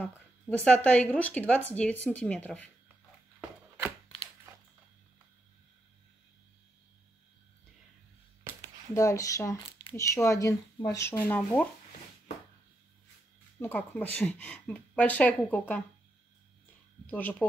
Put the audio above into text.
Высота игрушки 29 сантиметров. Дальше еще один большой набор. Ну как большой, большая куколка. Тоже